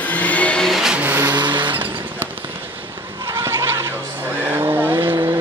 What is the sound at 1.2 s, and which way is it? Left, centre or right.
Vehicle, right.